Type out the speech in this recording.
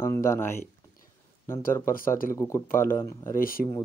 अनुदान आहे. नंतर परसातील कुक्कुटपालन, रेशीम.